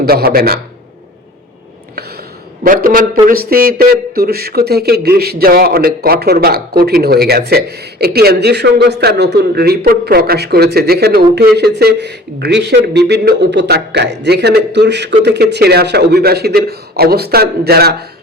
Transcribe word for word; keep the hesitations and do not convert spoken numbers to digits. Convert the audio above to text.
হবে না। বর্তমান পরিস্থিতিতে তুরস্ক থেকে গ্রিস যাওয়া অনেক কঠোর বা কঠিন হয়ে গেছে। একটি এনজিও সংস্থা নতুন রিপোর্ট প্রকাশ করেছে, যেখানে উঠে এসেছে গ্রিসের বিভিন্ন উপত্যকায় যেখানে তুরস্ক থেকে ছেড়ে আসা অভিবাসীদের অবস্থান, যারা।